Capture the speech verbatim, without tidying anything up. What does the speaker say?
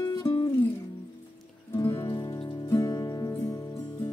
(no speech)